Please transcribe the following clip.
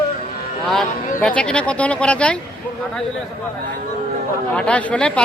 আর বেচা কিনা কত হলে করা যায়? 28 হলে।